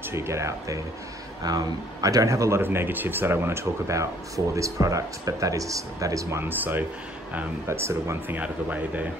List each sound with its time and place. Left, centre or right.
0.1 s speech: right
1.4 s speech: right
2.6 s speech: right
6.6 s speech: right
7.6 s speech: right
8.4 s speech: centre